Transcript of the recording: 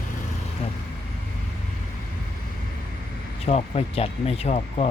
ครับ ชอบก็จัดไม่ชอบก็